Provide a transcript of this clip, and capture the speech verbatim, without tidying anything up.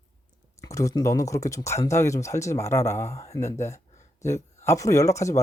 그리고 너는 그렇게 좀 간사하게 좀 살지 말아라 했는데 이제 앞으로 연락하지.